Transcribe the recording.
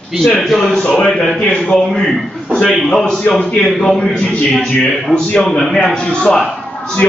这就是所谓的电功率。所以以后是用电功率去解决，不是用能量去算，是用。